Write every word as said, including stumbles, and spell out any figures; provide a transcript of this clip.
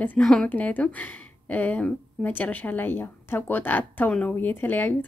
ነው። ምክንያቱም መጨረሻ ላይ ያው ተቆጣተው ነው የተለያዩት።